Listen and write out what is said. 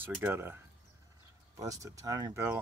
So we got a busted timing belt.